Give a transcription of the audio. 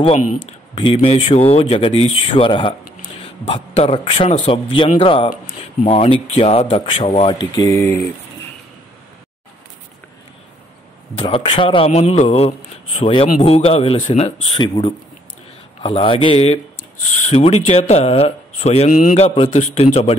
సర్వం భీమేశో జగదీశ్వరః భక్తరక్షణ సవ్యంగ్ర మాణిక్యా దక్షవాటికే. ద్రాక్షారామంలో స్వయంభూగా వెలసిన శివుడు, అలాగే శివుడి చేత స్వయంగా ప్రతిష్ఠించబడి.